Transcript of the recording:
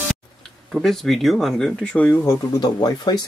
Today's video I'm going to show you how to do the Wi-Fi